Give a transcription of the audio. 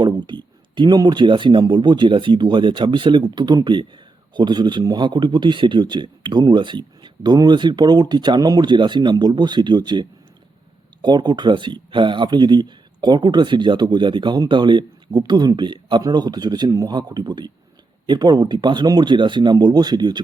পরবর্তী 3 নম্বর যে রাশির নাম বলবো, যে রাশি 2026 সালে গুপ্তধন পেয়ে হতে চলেছেন মহাকোটিপতি, সেটি হচ্ছে ধনুরাশি। ধনুরাশির পরবর্তী 4 নম্বর যে রাশির নাম বলবো সেটি হচ্ছে কর্কট রাশি। হ্যাঁ, আপনি যদি কর্কট রাশির জাতক ও জাতিকা হন তাহলে গুপ্তধন পেয়ে আপনারাও হতে চলেছেন মহাকোটিপতি। এর পরবর্তী 5 নম্বর যে রাশির নাম বলবো সেটি হচ্ছে